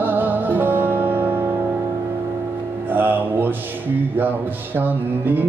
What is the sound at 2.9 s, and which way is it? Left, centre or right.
Music, right.